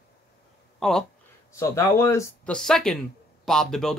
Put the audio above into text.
Oh well. So that was the second Bob the Builder.